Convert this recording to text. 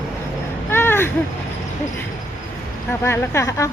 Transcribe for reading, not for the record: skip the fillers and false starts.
เข้าบ้านแล้วค่ะ เอา